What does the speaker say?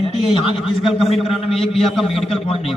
है यहाँ की फिजिकल कंप्लीट कराने में एक भी आपका मेडिकल पॉइंट नहीं।